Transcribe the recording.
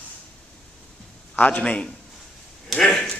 Hajime.